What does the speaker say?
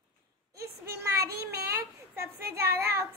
इस बीमारी में सबसे ज़्यादा।